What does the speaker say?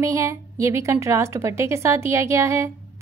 में है, ये भी कंट्रास्ट दुपट्टे के साथ दिया गया है।